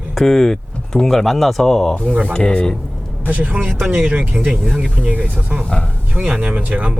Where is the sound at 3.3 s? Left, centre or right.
Right.